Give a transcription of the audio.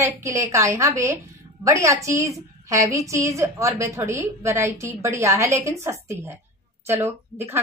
Type की लेकर आए हाँ बे, बढ़िया चीज, हैवी चीज और बे थोड़ी वैरायटी बढ़िया है लेकिन सस्ती है। चलो दिखा।